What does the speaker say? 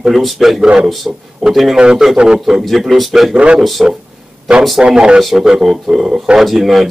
Плюс 5 градусов. Вот именно вот это вот, где плюс 5 градусов, там сломалась вот эта вот холодильная.